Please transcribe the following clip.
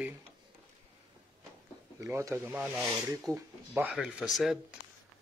دلوقتي يا جماعة أنا هوريكم بحر الفساد.